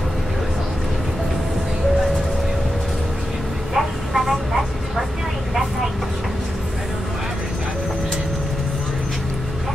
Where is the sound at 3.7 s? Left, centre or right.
Centre.